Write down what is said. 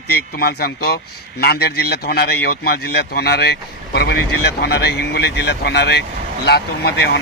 एक तुम्हाला सांगतो, नांदेड जिल्ह्यात होणार आहे, यवतमाळ जिल्ह्यात होणार आहे, परभणी जिल्ह्यात होणार आहे, हिंगोली जिल्ह्यात होणार आहे, लातूरमध्ये होणार.